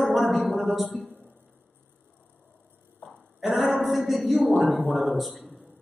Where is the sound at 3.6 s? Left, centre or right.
Centre.